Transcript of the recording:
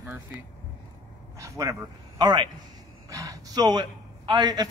Murphy. Whatever. All right. So, if